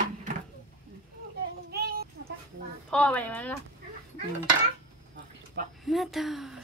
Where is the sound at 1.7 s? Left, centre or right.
Right.